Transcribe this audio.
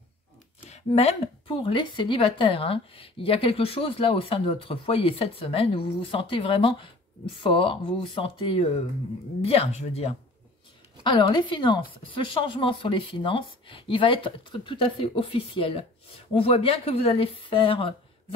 Même pour les célibataires, hein. Il y a quelque chose là au sein de votre foyer cette semaine où vous vous sentez vraiment fort, vous vous sentez bien, je veux dire. Alors, les finances, ce changement sur les finances, il va être tout à fait officiel. On voit bien que vous allez